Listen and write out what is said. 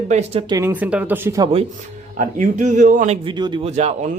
By step training সেন্টারে তো শিখাবোই, আর ইউটিউবেও অনেক ভিডিও দিব যা অন্য।